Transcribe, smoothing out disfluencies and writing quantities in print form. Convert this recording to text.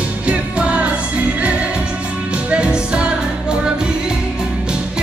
Qué fácil es pensar por mí.